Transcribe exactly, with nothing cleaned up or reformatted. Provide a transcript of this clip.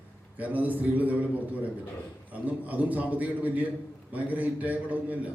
കാരണം അത് സ്ത്രീകൾ ഇതേപോലെ പുറത്തു വരാൻ പറ്റില്ല. അന്നും അതും സാമ്പത്തികമായിട്ട് വലിയ ഭയങ്കര ഹിറ്റായ പടമൊന്നുമല്ല.